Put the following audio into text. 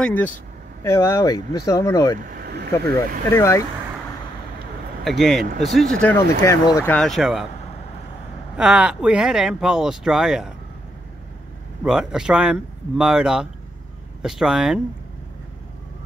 This, how are we? Mr. Hominoid, copyright. Anyway, again, as soon as you turn on the camera, all the cars show up. We had Ampol Australia, right? Australian Motor, Australian.